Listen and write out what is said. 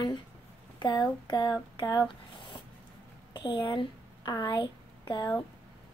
Go, go, go. Can I go?